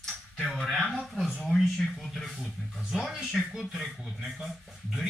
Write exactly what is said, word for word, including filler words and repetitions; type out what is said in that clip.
Теорема про зовнішній кут трикутника. Зовнішній кут трикутника.